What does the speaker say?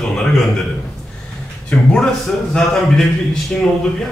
Onlara gönderelim. Şimdi burası zaten birebir ilişkinin olduğu bir yer.